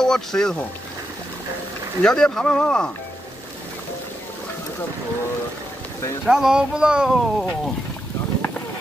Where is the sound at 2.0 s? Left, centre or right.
Centre.